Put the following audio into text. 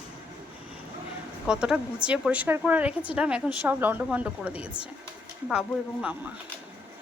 কতটা গুছিয়ে পরিষ্কার করে রেখেছিলাম, এখন সব লন্ডভন্ড করে দিয়েছে বাবু এবং মাম্মা।